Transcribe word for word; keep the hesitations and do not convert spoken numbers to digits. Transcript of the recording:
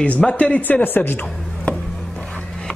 Iz materice na sedždu.